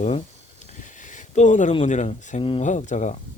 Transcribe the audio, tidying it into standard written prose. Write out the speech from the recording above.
또 다른 문제는 생화학자가